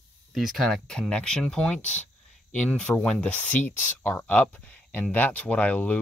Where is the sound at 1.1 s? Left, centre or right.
Centre.